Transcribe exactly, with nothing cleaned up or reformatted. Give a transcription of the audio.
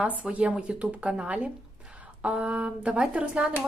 На своєму YouTube каналі. Давайте розглянемо.